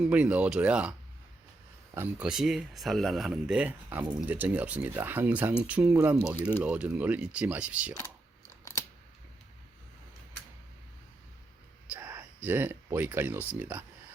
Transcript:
충분히 넣어줘야 암컷이 산란을 하는데 아무 문제점이 없습니다. 항상 충분한 먹이를 넣어주는 것을 잊지 마십시오. 자, 이제 먹이까지 놓습니다.